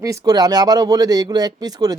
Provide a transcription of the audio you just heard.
Piece করে, আমি আবারও বলে দিই, এগুলো এক পিস করে।